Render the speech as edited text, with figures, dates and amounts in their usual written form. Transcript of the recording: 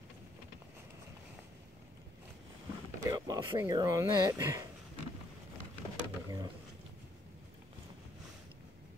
Got my finger on that. There we go.